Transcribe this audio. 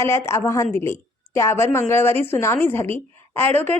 न्यायालयात आव्हान दिले. त्यावर मंगळवारी सुनावणी झाली. ॲडव्होकेट.